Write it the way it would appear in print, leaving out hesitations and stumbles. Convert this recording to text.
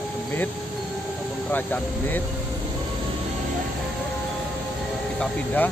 Demit ataupun Kerajaan Demit kita pindah.